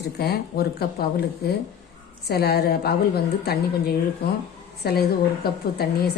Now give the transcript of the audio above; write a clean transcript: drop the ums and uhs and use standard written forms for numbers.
இருக்கேன். ஒரு கப் அவலுக்கு. சில அவல் வந்து தண்ணி கொஞ்சம் இழுக்கும், சில இது ஒரு கப்பு தண்ணியை.